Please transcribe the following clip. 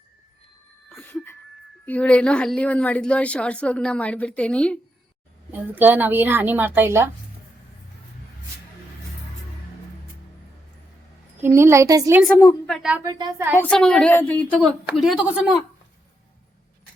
ಇವಳೇನೋ ಹಲ್ಲಿ ಒಂದು ಮಾಡಿದ್ಲು, ಆ ಶಾರ್ಟ್ಸ್ ಹೋಗಿ ನಾ ಮಾಡಿಬಿಡ್ತೇನಿ. ಅದಕ್ಕೆ ನಾವೇನು ಹಾನಿ ಮಾಡ್ತಾ ಇಲ್ಲ. ಇನ್ನೇನು ಲೈಟ್ ಹಚ್ಲೇನು ಸಮು? ಪಟಾಪಟ. ಹೋಗ್ ಸಮು, ವಿಡಿಯೋ ತಗೋ, ವಿಡಿಯೋ ತಗೋ ಸಮು.